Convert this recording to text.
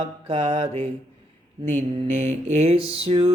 ആക്കാതെ നിന്നെ യേശു.